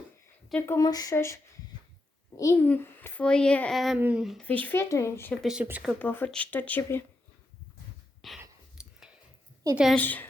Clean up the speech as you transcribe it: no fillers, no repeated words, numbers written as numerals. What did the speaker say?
Tylko musisz i twoje wyświetleń, żeby subskrybować do ciebie. I też.